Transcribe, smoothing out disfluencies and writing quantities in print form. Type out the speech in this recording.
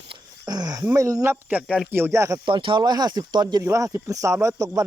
ไม่นับจากการเกี่ยวหญ้าครับตอนเช้า150ตอนเย็นอีก150เป็น300ตกวัน